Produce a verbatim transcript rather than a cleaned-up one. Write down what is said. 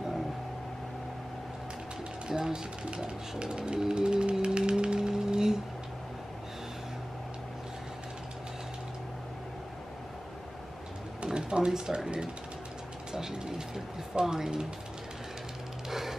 No. Desk is actually. When I finally started, it's actually fifty-five.